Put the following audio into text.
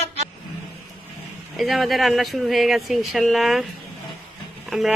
এই যে আমাদের রান্না শুরু হয়ে গেছে ইনশাল্লাহ। আমরা।